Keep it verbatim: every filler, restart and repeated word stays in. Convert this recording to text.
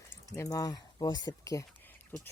Нема посипки. Тут.